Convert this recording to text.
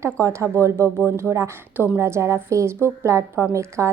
একটা কথা বলবো বন্ধুরা, তোমরা যারা ফেসবুক প্ল্যাটফর্মে কাজ